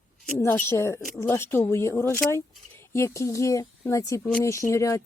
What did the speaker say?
Наше влаштовує урожай, який є на цій полуничній грядці.